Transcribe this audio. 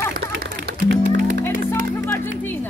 And a song from Argentina.